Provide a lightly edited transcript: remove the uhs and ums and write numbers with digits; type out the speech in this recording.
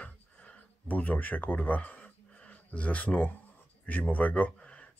Budzą się, kurwa, ze snu zimowego.